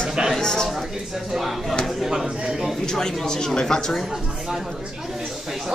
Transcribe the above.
If you draw any monsters, you Play Factory.